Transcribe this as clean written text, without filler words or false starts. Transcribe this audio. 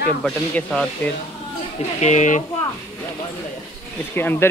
के बटन के साथ फिर इसके अंदर।